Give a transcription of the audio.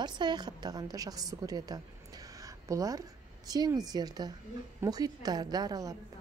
Саяхаттағанды жақсы көреді. Бұлар теңіздерді, мұхиттарды аралап.